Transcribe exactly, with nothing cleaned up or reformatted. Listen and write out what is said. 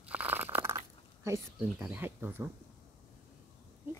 はい、スプーン食べ。はい、どうぞ。はい。